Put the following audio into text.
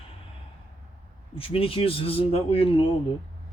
3200 hızında uyumlu oldu.